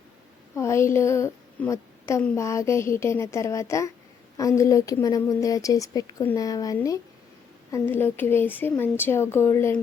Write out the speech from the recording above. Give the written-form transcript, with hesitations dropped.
Oil మొత్తం బాగా heat అయిన తర్వాత అందులోకి మనం ముందుగా చేసి పెట్టుకున్నవన్నీ అందులోకి వేసి మంచిగా గోల్డెన్.